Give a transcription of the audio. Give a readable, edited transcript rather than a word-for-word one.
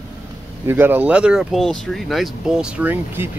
You've got a leather upholstery, nice bolstering, keep